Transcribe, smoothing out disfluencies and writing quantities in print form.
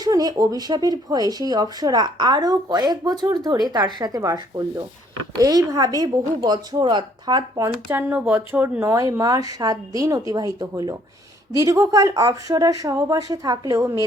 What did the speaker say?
শুনে অভিশাপের ভয়ে সেই অপ্সরা আরও কয়েক বছর ধরে তার সাথে বাস করল। এইভাবে বহু বছর অর্থাৎ 55 বছর 9 মাস 7 দিন অতিবাহিত হলো। দীর্ঘকাল অপ্সরার সহবাসে থাকলেও।